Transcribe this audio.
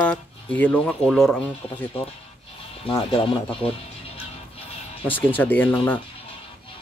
Yellow nga color ang kapasitor. Na dira mo na takod. Maskin sa diin lang na.